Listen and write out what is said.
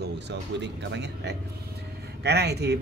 Rồi so quy định các bác nhé. Đấy. Cái này thì.